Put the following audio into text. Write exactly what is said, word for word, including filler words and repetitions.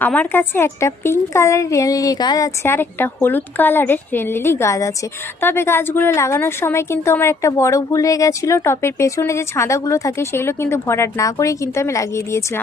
আমার কাছে একটা পিঙ্ক কালারের রেনলিলি গাছ আছে আর একটা হলুদ কালারের রেনলিলি গাছ আছে। তবে গাছগুলো লাগানোর সময় কিন্তু আমার একটা বড় ভুল হয়ে গেছিলো। টবের পেছনে যে ছাদাগুলো থাকে সেগুলো কিন্তু ভরাট না করেই কিন্তু আমি লাগিয়ে দিয়েছিলাম।